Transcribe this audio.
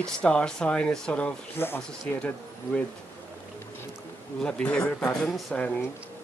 Each star sign is sort of associated with behavior patterns and